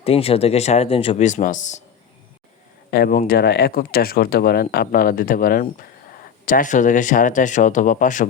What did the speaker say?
300 থেকে 350 পিস মাছ। এবং যারা একক চাষ করতে পারেন আপনারা দিতে পারেন 400 থেকে 450 অথবা 500।